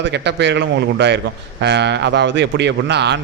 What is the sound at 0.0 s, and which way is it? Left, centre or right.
Speech, right.